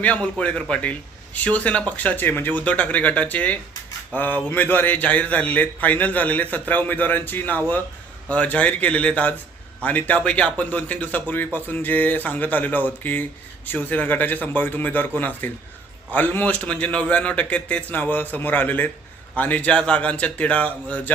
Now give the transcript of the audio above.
मी अमोल कोळेकर पाटील. शिवसेना पक्षाचे म्हणजे उद्धव ठाकरे गटाचे उमेदवार हे जाहीर झालेले आहेत, फायनल झालेले आहेत. 17 उमेदवारांची नावं जाहीर केलेली आहेत आज. आणि त्यापैकी आपण 2-3 दिवसापूर्वीपासून जे सांगत आलेलो आहोत की शिवसेना गटाचे संभावित उमेदवार कोण असतील, ऑलमोस्ट म्हणजे 99% तेच नावं समोर आलेले आहेत. आणि ज्या जागांच्या तिढा ज्या